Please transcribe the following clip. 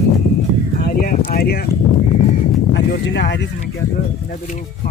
ആര്യ അല്ലു അർജുന്റെ ആര്യ സിനിമയ്ക്കകത്ത് ഇതിനകത്തൊരു.